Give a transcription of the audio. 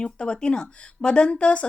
संयुक्त वतीनं भदंत.